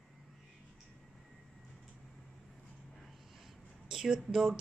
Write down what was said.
Cute dog.